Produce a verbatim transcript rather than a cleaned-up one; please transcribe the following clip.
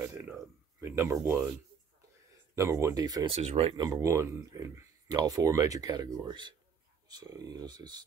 And, um, and number one, number one defense is ranked number one in all four major categories. So, you know, it's, it's